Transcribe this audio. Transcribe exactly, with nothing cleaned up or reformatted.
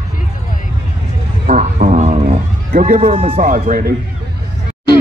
Uh-uh. Go give her a massage, Randy.